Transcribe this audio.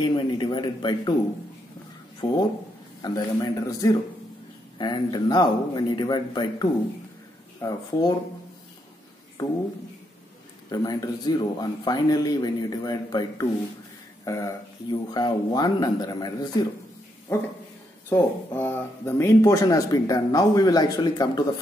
When you divide it by 2, 4, and the remainder is 0. And now when you divide by 2, 4, 2, remainder is 0. And finally when you divide by 2, you have 1 and the remainder is 0. Okay, so the main portion has been done. Now we will actually come to the